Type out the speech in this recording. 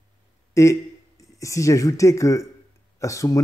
Et si j'ajoutais que à ce